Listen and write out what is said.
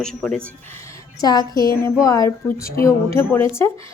বসে পড়েছি, চা খেয়ে নেব। আর পুচকিও উঠে পড়েছে।